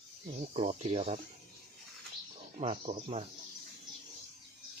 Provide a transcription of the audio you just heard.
กรอบทีเดียวครับ กรอบมากกรอบมาก